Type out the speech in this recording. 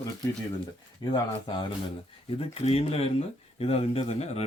Repeat ചെയ്തിട്ടുണ്ട്. ഇതാണ് ആ സാധനം വരുന്നത്. ഇത് ക്രീമിൽ വരുന്നത്. ഇത് അതിന്റെ തന്നെ.